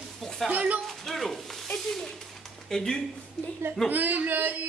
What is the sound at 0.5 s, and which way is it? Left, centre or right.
Speech, right.